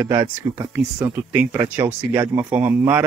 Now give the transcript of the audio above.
Que o Capim Santo tem para te auxiliar de uma forma maravilhosa.